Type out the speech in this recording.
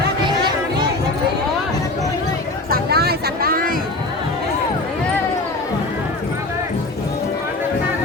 สั่งได้สั่งได้